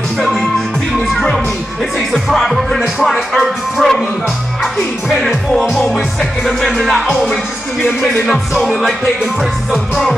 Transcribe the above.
Philly. Demons grill me. It takes a proverb and a chronic herb to thrill me. I keep penning for a moment. Second Amendment, I own it. Just give me a minute, I'm zoning like pagan princes on throne.